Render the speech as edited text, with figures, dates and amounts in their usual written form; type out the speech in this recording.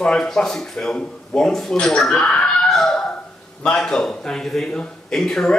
Classic film, One Flew Over. Michael. Danny DeVito. Incorrect.